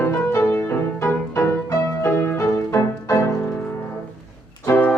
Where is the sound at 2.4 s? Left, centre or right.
Left.